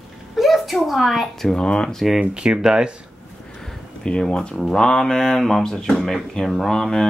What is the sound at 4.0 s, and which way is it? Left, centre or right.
Speech, centre.